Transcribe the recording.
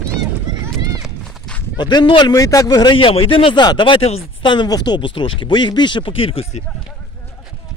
1-0, ми і так виграємо. Йди назад, давайте станемо в автобус трошки, бо їх більше по кількості.